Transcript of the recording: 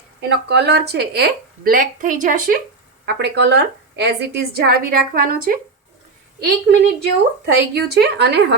એનો કલર છે એ બ્લેક થઈ જશે. આપણે colour as it is જાળવી રાખવાનો છે. 1 મિનિટ જેવું થઈ ગયું છે અને.